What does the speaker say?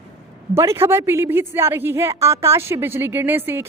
बड़ी खबर पीलीभीत से आ रही है। आकाशीय बिजली गिरने से एक